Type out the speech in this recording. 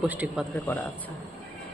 পৌষ্টিক পাথরে করা আছে।